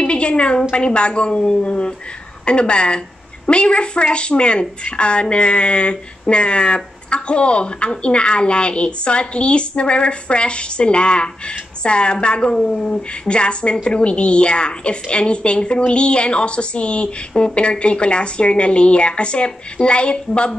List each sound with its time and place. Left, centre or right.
0.0 s a woman's voice: left